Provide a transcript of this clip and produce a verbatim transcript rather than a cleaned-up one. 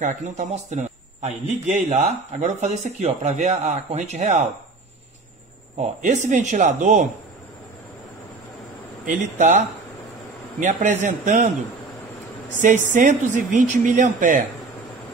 Aqui não tá mostrando. Aí, liguei lá. Agora eu vou fazer isso aqui, ó, para ver a, a corrente real. Ó, esse ventilador, ele tá me apresentando seiscentos e vinte miliampères.